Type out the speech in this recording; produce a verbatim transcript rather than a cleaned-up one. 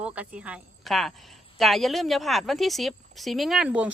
ก็สิให้ ค่ะกะอย่าลืมอย่าพลาดวันที่สิบสีมีงานบวง